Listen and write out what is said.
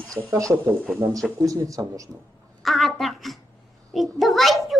Та що толку, нам же кузница нужна. А, да. Давай.